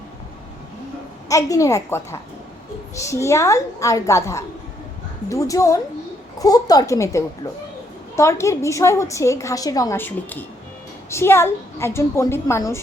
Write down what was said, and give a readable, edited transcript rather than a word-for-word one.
একদিনের এক কথা, শিয়াল আর গাধা দুজন খুব তর্কে মেতে উঠল। তর্কের বিষয় হচ্ছে ঘাসের রং আসলে কী। শিয়াল একজন পণ্ডিত মানুষ।